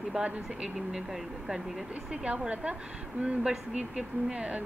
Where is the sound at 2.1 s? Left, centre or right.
Right.